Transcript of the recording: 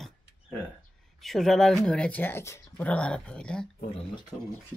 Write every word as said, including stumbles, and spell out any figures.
He. Şuralarını örecek. Buraları böyle. Oralar tamam.